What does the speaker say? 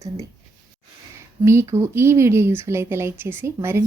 మీకు ఈ video useful అయితే లైక్ చేసి మరిన్ని.